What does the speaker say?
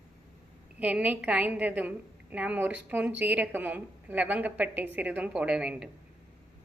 எண்ணெய் காய்ந்ததும் நாம் ஒரு ஸ்பூன் ஜீரகமும் லவங்கப்பட்டை சிறிதும் போட வேண்டும்.